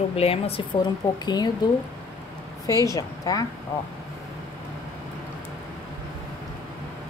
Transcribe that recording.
Problema se for um pouquinho do feijão, tá? Ó.